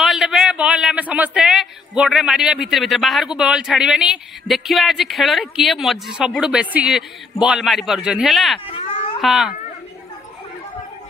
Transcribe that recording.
Ball ଦେବେ, ball ଆମେ ସମସ୍ତେ ଗୋଡ଼ରେ ମାରିବା ଭିତରେ ଭିତରେ, ବାହାରକୁ ବଲ୍ ଛାଡ଼ିବେନି। ଦେଖିବା ଆଜି ଖେଳରେ କିଏ ସବୁଠୁ ବେଶୀ ବଲ୍ ମାରି ପାରୁଛନ୍ତି। ହେଲା, ହଁ।